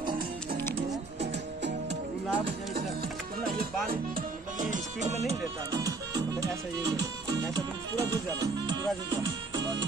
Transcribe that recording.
गुलाब जैसा तुम ना ये बाल मतलब ये स्पीड में नहीं लेता ना, मतलब ऐसा ये ऐसा तुम पूरा झुक जाना, पूरा झुक जाना।